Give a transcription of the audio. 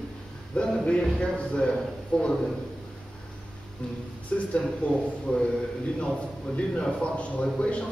Then we have the following system of linear functional equations.